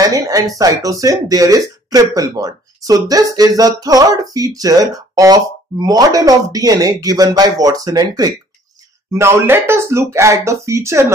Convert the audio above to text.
And cytosine there is triple bond. So this is the third feature of model of DNA given by Watson and Crick. Now let us look at the feature